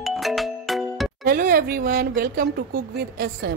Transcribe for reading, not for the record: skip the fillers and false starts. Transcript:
Hello everyone, welcome to Cook with SM.